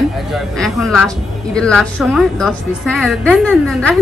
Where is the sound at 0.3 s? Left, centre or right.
Centre.